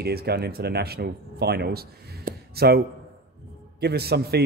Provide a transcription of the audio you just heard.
Is going into the national finals. So give us some feedback.